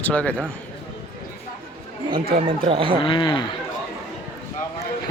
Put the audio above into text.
ಚಲೋ ಆಗೈತೆ. ಮಂತ್ರ ಮಂತ್ರ. ಹ್ಞೂ.